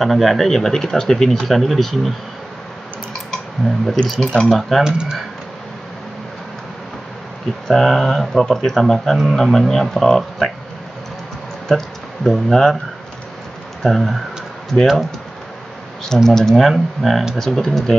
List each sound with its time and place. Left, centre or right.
0.0 s speech: centre
3.6 s speech: centre
4.0 s speech: centre
4.5 s speech: centre
4.8 s speech: centre
7.6 s speech: centre
11.7 s speech: centre
13.8 s speech: centre
16.3 s speech: centre